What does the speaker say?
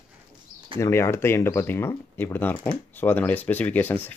இதனுடைய அடுத்த எண்டு பார்த்திங்கன்னா இப்படி தான் இருக்கும். ஸோ அதனுடைய ஸ்பெசிஃபிகேஷன்ஸ்.